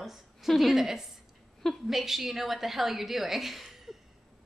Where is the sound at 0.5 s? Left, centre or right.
Centre.